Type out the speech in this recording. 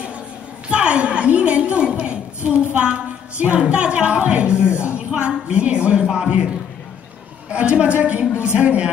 在明年度会出发，希望大家会喜欢。明年会发片。啊，这摆这年轻尔。